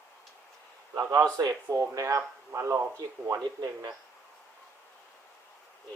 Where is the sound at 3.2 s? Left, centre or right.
Right.